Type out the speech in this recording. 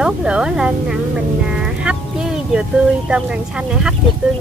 Đốt lửa lên mình hấp với dừa tươi, tôm càng xanh này hấp dừa tươi.